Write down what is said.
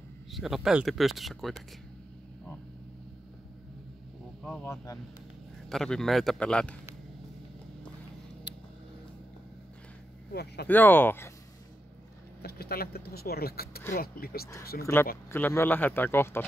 Siellä on pelti pystyssä kuitenkin. No. Tulkaa vaan tänne. Ei tarvi meitä pelätä. Joo. Pitäisikö sitä lähteä tuohon suoralle katsomaan rallia sitten, kun Kyllä me lähdetään kohta.